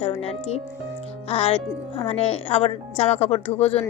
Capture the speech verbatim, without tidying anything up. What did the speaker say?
কারণে আর কি। আর মানে আবার জামা কাপড় ধুবো জন্য।